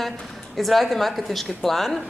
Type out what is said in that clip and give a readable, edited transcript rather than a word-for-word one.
Izraditi marketinški plan.